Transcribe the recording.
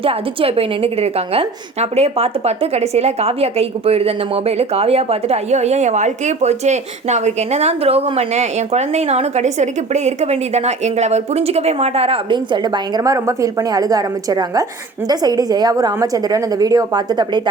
அதிர்ச்சியாக போய் நின்றுக்கிட்டு இருக்காங்க. அப்படியே பார்த்து பார்த்து கடைசியில் காவியா கைக்கு போயிடுது அந்த மொபைலு. காவியா பார்த்துட்டு ஐயோ ஐயோ என் வாழ்க்கையே போச்சே, நான் அவருக்கு என்னதான் துரோகம் பண்ணேன், என் குழந்தை நானும் கடைசி வரைக்கும் இப்படியே இருக்க வேண்டியதானா, எங்களை அவர் புரிஞ்சிக்கவே மாட்டாரா அப்படின்னு சொல்லிட்டு பயங்கரமாக ரொம்ப ஃபீல் பண்ணி அழுக ஆரம்பிச்சிடுறாங்க. இந்த சைடு ஜெயாவும் ராமச்சந்திரன் அந்த வீடியோவை பார்த்துட்டு அப்படியே.